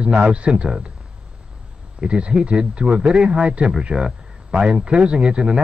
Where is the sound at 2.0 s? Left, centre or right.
Right.